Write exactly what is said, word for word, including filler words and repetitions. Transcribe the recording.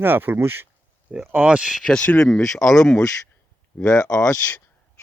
Ne yapılmış? E, Ağaç kesilinmiş, alınmış ve ağaç.